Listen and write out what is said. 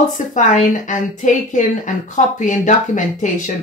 Falsifying and taking and copying documentation.